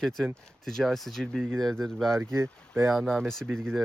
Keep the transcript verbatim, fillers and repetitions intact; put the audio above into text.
Şirketin ticari sicil bilgileridir, vergi beyannamesi bilgileri.